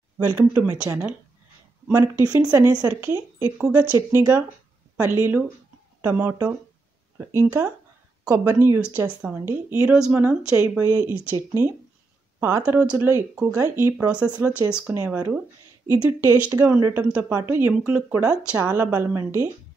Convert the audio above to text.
Welcome to my channel. మనకు tiffins అనేసరికి ఎక్కువగా చట్నీగా పల్లీలు, టమాటో ఇంకా కొబ్బరిని యూస్ చేస్తామండి. ఈరోజు మనం చేయబోయే ఈ చట్నీ పాత రోజుల్లో ఎక్కువగా ఈ ప్రాసెస్లో చేసుకునేవారు. ఇది టేస్ట్గా ఉండటంతో పాటు ఎముకలకు కూడా చాలా బలమండి.